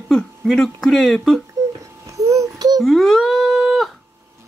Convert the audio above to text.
ミルククレープ。うわー。